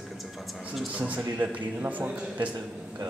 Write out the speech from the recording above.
Cânti în fața Sunt sălile pline la folk? Peste, că